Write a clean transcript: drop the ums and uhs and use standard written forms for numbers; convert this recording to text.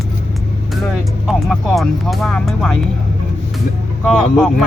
เลยออกมาก่อน เพราะว่าไม่ไหว ก็ออกมา